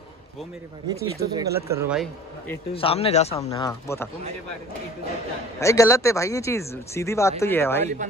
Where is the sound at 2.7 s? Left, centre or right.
Centre.